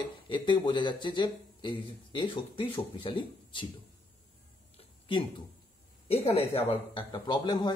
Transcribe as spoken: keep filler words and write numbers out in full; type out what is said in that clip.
এর থেকে বোঝা যাচ্ছে যে এই এ সত্যিই শক্তিশালী ছিল। কিন্তু এখানে এসে আবার একটা প্রবলেম হয়।